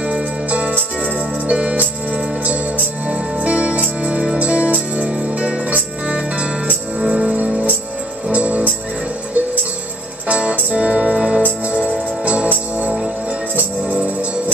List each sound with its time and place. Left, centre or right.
0.0 s music: right
3.1 s music: right
5.2 s jingle bell: right
5.7 s music: right
8.3 s music: right
10.2 s music: right